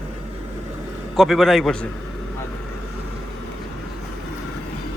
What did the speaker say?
Copy બનાવવી પડશે.